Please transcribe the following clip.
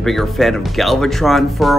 Bigger fan of Galvatron for a